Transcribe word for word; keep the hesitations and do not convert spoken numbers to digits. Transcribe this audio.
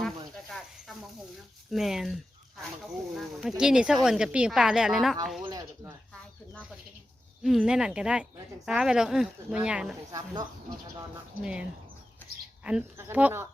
แล้วก็ตำบักหุ่งเนาะ แมน ขายเขาขึ้นมาก่อน เมื่อกี้นี่สะอ่อนกับปิ้งปลาแล้วเลยเนาะ เขาแล้วเรียบร้อย ขายขึ้นมาก่อนก็ได้ อืมแน่นอนก็ได้ ปลาไปแล้วอื้อบ่ยากเนาะ ซับเนาะเนาะสะดอนเนาะ แมนอันเพราะ